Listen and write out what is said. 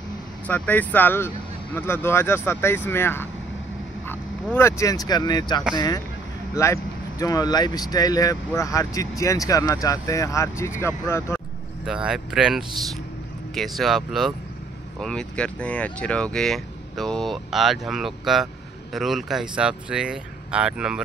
27 साल मतलब 2027 में पूरा चेंज करने चाहते हैं। लाइफ जो लाइफ स्टाइल है पूरा हर चीज़ चेंज करना चाहते हैं, हर चीज़ का पूरा थोड़ा। तो हाय फ्रेंड्स, कैसे हो आप लोग? उम्मीद करते हैं अच्छे रहोगे। तो आज हम लोग का रूल का हिसाब से 8 नंबर।